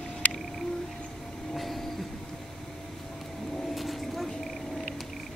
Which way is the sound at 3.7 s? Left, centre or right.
Centre.